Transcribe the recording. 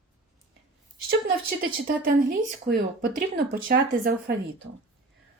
Щоб навчити читати англійською, потрібно почати з алфавіту.